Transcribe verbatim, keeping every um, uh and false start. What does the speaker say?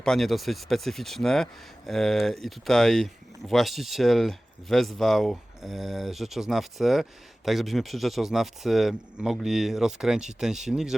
Panie dosyć specyficzne e, i tutaj właściciel wezwał e, rzeczoznawcę, tak żebyśmy przy rzeczoznawcy mogli rozkręcić ten silnik.